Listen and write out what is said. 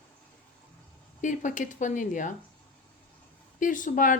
1 paket vanilya, 1 su bardağı.